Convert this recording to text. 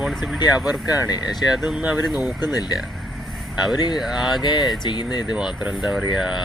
Responsibility അവർക്കാണ്. പക്ഷെ അതൊന്നും അവർ നോക്കുന്നില്ല. അവർ ആകെ ചെയ്യുന്ന ഇത് മാത്രം, എന്താ പറയുക,